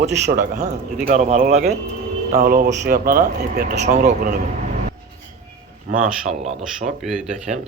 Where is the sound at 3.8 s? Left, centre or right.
Right.